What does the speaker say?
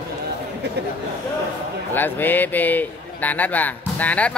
ឥឡូវស្វីពីដានិតបាទដានិត។